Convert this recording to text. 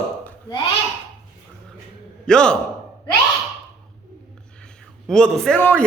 왜? 야! 왜? 우와, 너 쌩얼이야?